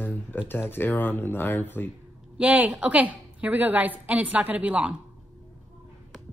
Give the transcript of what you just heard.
And attacks Aeron and the Iron Fleet. Yay. Okay, here we go, guys. And it's not going to be long.